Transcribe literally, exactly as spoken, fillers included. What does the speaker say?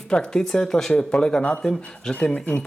W praktyce to się polega na tym, że tym